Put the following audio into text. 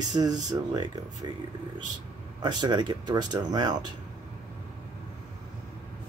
Pieces of Lego figures. I still got to get the rest of them out.